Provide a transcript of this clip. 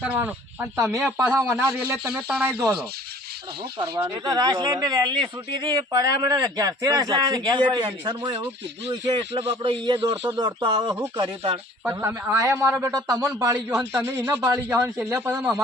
કરવાનું અને તમે પાછા ઓના રેલે તમે તણાઈ દો છો. પણ શું કરવાનું? એ તો રાસ લઈને વહેલી છૂટી હતી, પડ્યા મને ઘેરથી રાસ લાવ્યા, ઘેર પડી હતી. ટેન્શનમાં એવું કીધું છે એટલે બાપડો ઈએ દોડતો દોડતો આવે, શું કર્યું તાણ? પણ તમે આયા મારો બેટો તમને ભાળી ગયો અને તમે એને ભાળી ગયા અને છેલ્લે પછી.